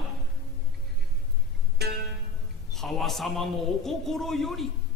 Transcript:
ハワ様のお心より。